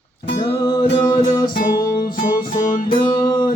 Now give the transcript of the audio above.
La la la sol sol sol la.